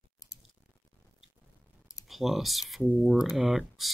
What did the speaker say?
plus 4x